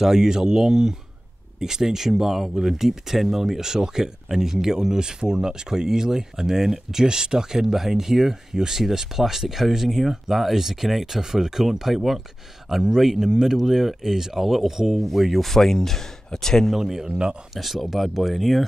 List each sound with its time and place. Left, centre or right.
0.0 s speech: centre
15.5 s speech: centre
16.7 s speech: centre
17.1 s speech: right
17.6 s speech: centre